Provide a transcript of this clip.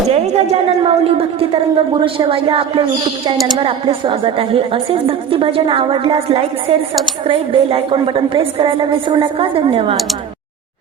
जय गजानन माऊली. भक्ती तरंग गुरुसेवा या आपल्या यूट्यूब चॅनलवर आपले स्वागत आहे. असेच भक्ती भजन आवडल्यास like, share, subscribe, bell icon button press करायला विसरू नका. धन्यवाद.